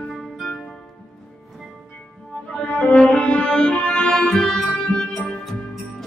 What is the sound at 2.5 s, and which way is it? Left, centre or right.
Cello, left.